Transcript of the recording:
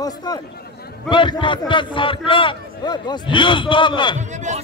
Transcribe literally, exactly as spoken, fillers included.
Bir katta sarka yuz dollar.